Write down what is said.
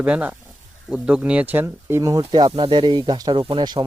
উদ্যোগ নিয়েছেন। এই মুহূর্তে আপনাদের এই গাছটা রোপণের সময়।